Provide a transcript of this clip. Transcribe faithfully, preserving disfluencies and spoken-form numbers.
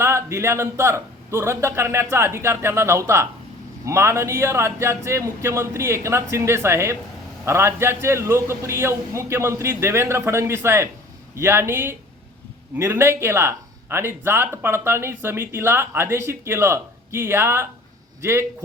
दिल्यानंतर तो रद्द करण्याचा अधिकार त्यांना नव्हता. माननीय राज्याचे मुख्यमंत्री एकनाथ शिंदे साहेब, राज्याचे लोकप्रिय उपमुख्यमंत्री देवेंद्र फडणवीस साहेब यांनी निर्णय केला आणि जात पडताळणी समितीला आदेशित केलं की या जे.